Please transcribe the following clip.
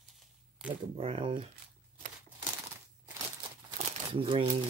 Like a brown. Some green.